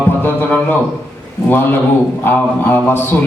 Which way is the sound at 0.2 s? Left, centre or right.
Left.